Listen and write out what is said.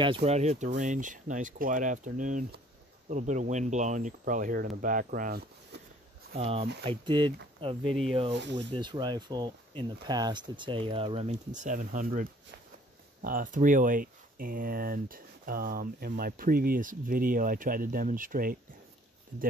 Guys, we're out here at the range. Nice quiet afternoon. A little bit of wind blowing. You can probably hear it in the background. I did a video with this rifle in the past. It's a Remington 700 308, and in my previous video I tried to demonstrate the